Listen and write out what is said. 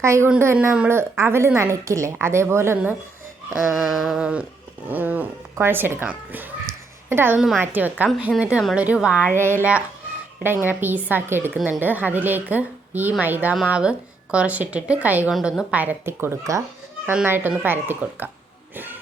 കൈ കൊണ്ട് തന്നെ നമ്മൾ അവൽ നനയ്ക്കില്ലേ, അതേപോലെ ഒന്ന് കുഴച്ചെടുക്കണം. എന്നിട്ട് അതൊന്ന് മാറ്റി വെക്കാം. എന്നിട്ട് നമ്മളൊരു വാഴയിലയുടെ ഇങ്ങനെ പീസാക്കി എടുക്കുന്നുണ്ട്. അതിലേക്ക് ഈ മൈദാമാവ് കുറച്ചിട്ടിട്ട് കൈ കൊണ്ടൊന്ന് പരത്തി കൊടുക്കുക. നന്നായിട്ടൊന്ന് പരത്തി കൊടുക്കുക.